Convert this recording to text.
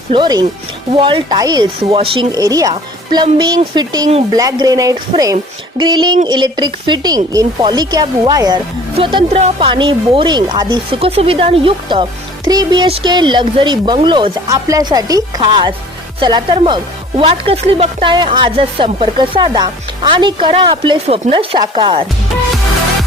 Flooring, wall tiles, washing area, plumbing fitting, black granite frame, grilling, electric fitting in Polycab wire, स्वतंत्र पाणी boring आदी सुखसुविधांयुक्त 3 BHK luxury bungalows आपल्यासाठी खास. चला तर मग, वाट कसली बघताय? आजच संपर्क साधा आणि करा आपले स्वप्न साकार.